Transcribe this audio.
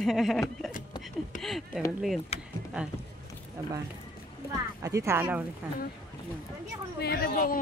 แต่มันลื่น อ่ะ สบาย อธิษฐานเอาเลยค่ะ แม่ไปบง